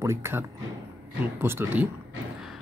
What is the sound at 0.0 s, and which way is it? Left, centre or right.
Speech, centre.